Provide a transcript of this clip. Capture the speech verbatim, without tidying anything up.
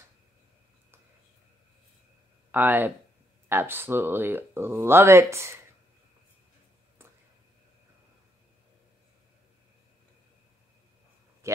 I absolutely love it.